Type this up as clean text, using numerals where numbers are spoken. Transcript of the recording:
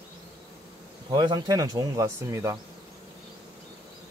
벌 상태는 좋은 것 같습니다.